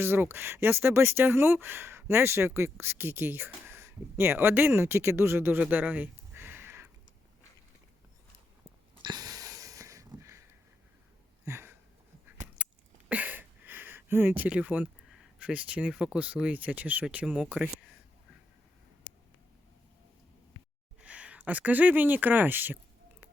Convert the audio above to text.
З рук. Я з тебе стягну, знаєш, скільки їх? Ні, один, ну тільки дуже-дуже дорогий. Телефон щось чи не фокусується, чи що, чи мокрий. А скажи мені краще.